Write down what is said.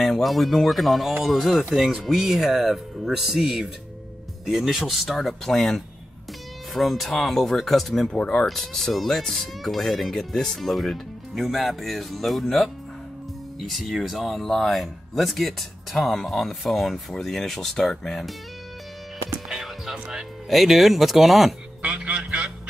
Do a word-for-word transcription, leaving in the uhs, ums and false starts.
And while we've been working on all those other things, we have received the initial startup plan from Tom over at Custom Import Arts. So let's go ahead and get this loaded. New map is loading up. E C U is online. Let's get Tom on the phone for the initial start, man. Hey, what's up, mate? Hey, dude, what's going on? Good, good, good.